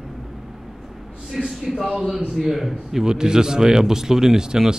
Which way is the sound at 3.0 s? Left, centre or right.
Centre.